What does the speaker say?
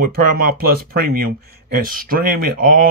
With Paramount Plus Premium and stream it all.